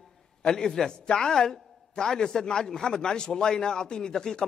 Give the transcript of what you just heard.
الإفلاس. تعال تعال يا أستاذ محمد، معلش والله أنا أعطيني دقيقة.